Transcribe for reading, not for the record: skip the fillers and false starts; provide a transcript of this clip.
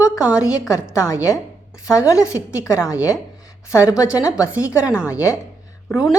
காரியகர்த்தாய சகல சித்திகராய சர்வஜன வசீகரனாய ருண.